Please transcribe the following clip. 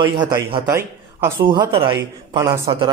77 84 54.